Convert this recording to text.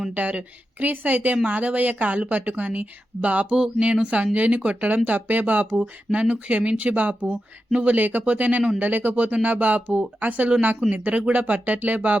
ఉంటారు. క్రిస్ అయితే మాధవయ్య కాళ్ళు పట్టుకొని, బాపు నేను సంజయ్ని కొట్టడం తప్పే బాపు, నన్ను క్షమించి బాపు, నువ్వు లేకపోతే నేను ఉండలేకపోతున్నా బాపు, అసలు నాకు నిద్ర కూడా పట్టట్లే బాపు.